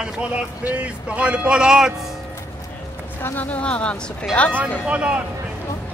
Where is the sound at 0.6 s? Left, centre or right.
Right.